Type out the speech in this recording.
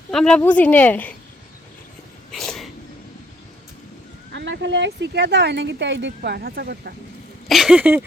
আমরা বুঝি নে। আমরা খালি আইসি কেদা হয় নাকি তাই দেখবা, হাসা কথা।